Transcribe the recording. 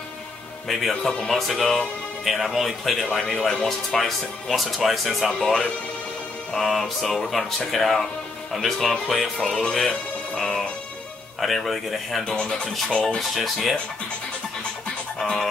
Maybe a couple months ago, and I've only played it like maybe like once or twice since I bought it. So we're gonna check it out. I'm just gonna play it for a little bit. I didn't really get a handle on the controls just yet.